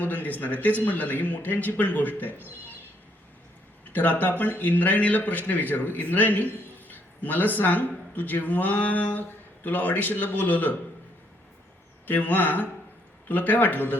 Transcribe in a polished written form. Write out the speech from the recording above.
मधून दिसणार आहे. तेच म्हणलं ना, ही मोठ्यांची पण गोष्ट आहे. तर आता आपण इंद्रायणीला प्रश्न विचारू. इंद्रायणी, मला सांग, तू जेव्हा तुला ऑडिशनला बोलवलं तेव्हा तुला काय वाटलं होतं?